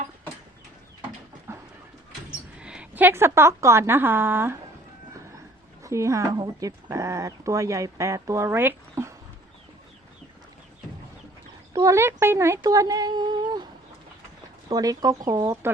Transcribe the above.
เช็คสต็อกก่อนนะคะ 4 5 6 7 8ตัวใหญ่8ตัวเล็ก ตัวเล็กไปไหนตัวหนึ่ง ตัวเล็กก็ครบตัว